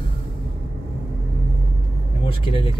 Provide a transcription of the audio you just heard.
المشكلة اللي.